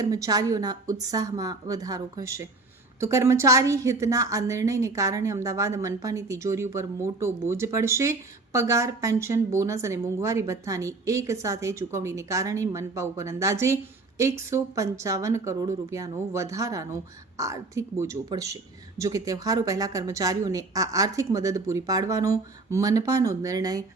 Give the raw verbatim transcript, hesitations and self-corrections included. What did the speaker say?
કર્મચારીઓના ઉત્સાહમાં વધારો કરશે. તો કર્મચારી હિતના આ નિર્ણયને કારણે અમદાવાદ મનપાની તિજોરી ઉપર મોટો બોજ પડશે. પગાર, પેન્શન, બોનસ અને મોંઘવારી ભથ્થાની એક સાથે ચૂકવણીને કારણે મનપા ઉપર અંદાજે એકસો પંચાવન કરોડ રૂપિયાનો વધારાનો આર્થિક બોજો પડશે. જો કે તહેવારો પહેલા કર્મચારીઓને આ આર્થિક મદદ પૂરી પાડવાનો મનપાનો નિર્ણય.